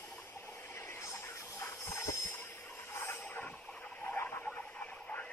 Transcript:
(no speech)